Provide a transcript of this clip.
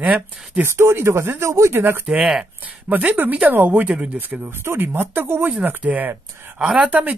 ね。で、ストーリーとか全然覚えてなくて、まあ、全部見たのは覚えてるんですけど、ストーリー全く覚えてなくて、改め